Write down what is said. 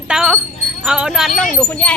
เต่าเอานอนลงดูคุณยาย